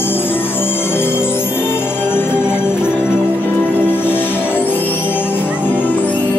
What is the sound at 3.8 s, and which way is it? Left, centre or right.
Music, left.